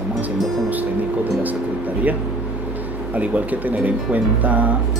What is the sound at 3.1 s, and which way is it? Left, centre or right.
Speech, right.